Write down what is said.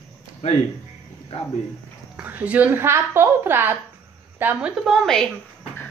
Aí, acabei. Júnior rapou o prato. Tá muito bom mesmo.